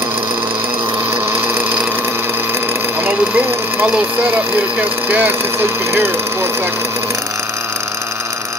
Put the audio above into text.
I'm gonna remove my little setup here to catch the gas just so you can hear it for a second.